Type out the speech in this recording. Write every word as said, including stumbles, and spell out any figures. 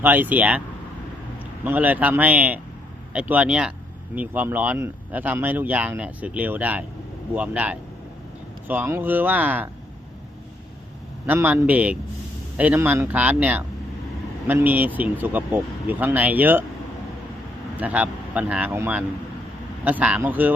ท่อไอเสีย มันก็เลยทำให้ไอตัวเนี้ยมีความร้อนแล้วทำให้ลูกยางเนี่ยสึกเร็วได้ บวมได้ สองก็คือว่า น้ำมันเบรกไอ้น้ำมันคลัตช์เนี่ย มันมีสิ่งสกปรกอยู่ข้างในเยอะนะครับ ปัญหาของมัน และสามก็คือ